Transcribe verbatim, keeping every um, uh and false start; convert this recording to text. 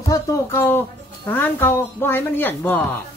ศัตรูเก่าทหารเก่าบ่ให้มันเฮียนบ่